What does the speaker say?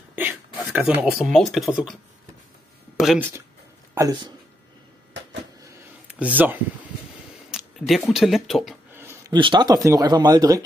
Das Ganze noch auf so einem Mauspad, was so bremst. Alles. So. Der gute Laptop. Wir starten das Ding auch einfach mal direkt.